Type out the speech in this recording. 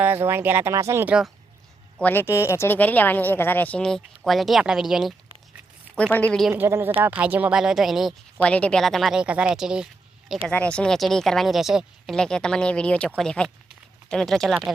જોવાની પહેલાં તમારે છે ને મિત્રો, ક્વોલિટી એચડી કરી લેવાની, 1080ની ક્વોલિટી આપણા વિડીયોની. કોઈ પણ બી વિડીયો મિત્રો તમે જોતા હોય, 5G mobile હોય તો એની ક્વોલિટી પહેલાં તમારે 1000 એચડી, 1080ની એચડી કરવાની રહેશે, એટલે કે તમને એ વિડીયો ચોખ્ખો દેખાય. તો મિત્રો, ચલો આપણે.